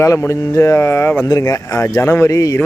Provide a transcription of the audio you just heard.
உங்களால் முடிஞ்சால் வந்துருங்க. ஜனவரி.